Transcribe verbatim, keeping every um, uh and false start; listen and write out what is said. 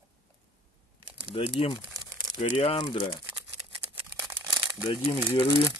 Дадим кориандра, дадим зиры.